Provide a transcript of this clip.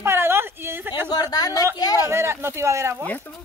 Para dos y dice que no iba a ver no te iba a ver a vos.